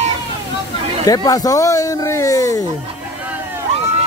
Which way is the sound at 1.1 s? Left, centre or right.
Centre.